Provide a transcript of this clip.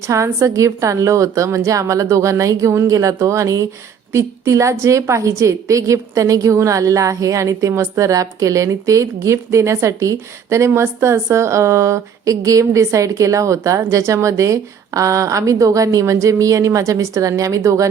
छानसं गिफ्ट आणलं होतं, म्हणजे आम्हाला दोघांनाही घेऊन गेला तो आणि तिला जे पाहिजे ते गिफ्ट त्याने घेऊन आलेलं आहे आणि ते मस्त रॅप केले. आणि ते गिफ्ट देण्यासाठी त्याने मस्त असं एक गेम डिसाईड केला होता, ज्याच्यामध्ये आम्ही दोघांनी, म्हणजे मी आणि माझ्या मिस्टरांनी, आम्ही दोघांनी.